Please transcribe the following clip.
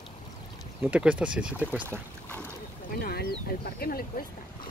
¿No te cuesta? Sí, sí te cuesta. Bueno, al parque no le cuesta.